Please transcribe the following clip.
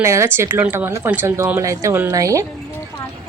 కదా, చెట్లు ఉండటం వల్ల కొంచెం దోమలు అయితే ఉన్నాయి.